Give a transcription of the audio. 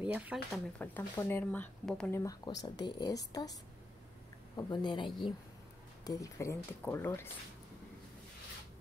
Todavía falta, me faltan poner más, voy a poner más cosas de estas. Voy a poner allí de diferentes colores.